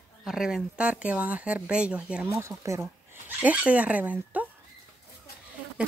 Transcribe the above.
A reventar, que van a ser bellos y hermosos, pero este ya reventó.